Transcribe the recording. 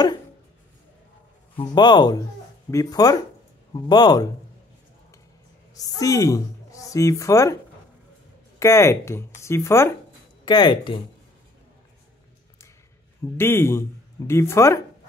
Ball, B for ball. C, C for cat, C for cat. D, D for